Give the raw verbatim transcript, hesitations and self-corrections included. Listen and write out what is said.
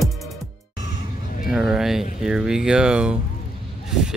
All right, here we go.